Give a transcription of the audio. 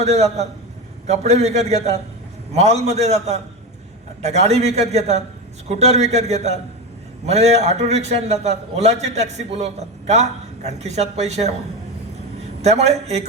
मध्ये जातात, कपडे विकत घेतात, मॉलमध्ये जातात, गाडी विकत घेतात, स्कूटर विकत घेतात, म्हणजे ऑटो रिक्षाने जातात, ओलाची टॅक्सी बोलवतात. का? कारण खिशात पैसे आहे म्हणून. त्यामुळे एक.